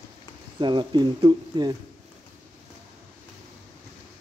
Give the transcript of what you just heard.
Salah pintunya.